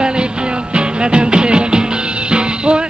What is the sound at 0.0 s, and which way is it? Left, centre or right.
Music, right.